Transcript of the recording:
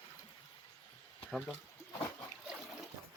थांब थांब.